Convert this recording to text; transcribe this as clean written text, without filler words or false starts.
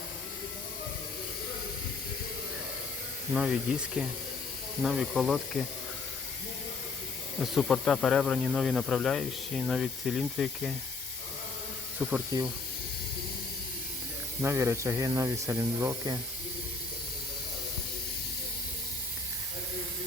Нові диски, нові колодки, супорта перебрані, нові направляючі, нові циліндрики супортів, нові рычаги, нові салінблоки.